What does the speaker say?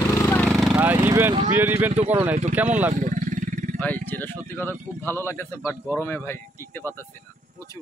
Event, বিয়ের event তো করো নাই, তো কেমন লাগলো? ভাই যেটা সত্যি কথা খুব ভালো লাগতেছে, বাট গরমে ভাই টিকতে পারতেছি না, প্রচুর।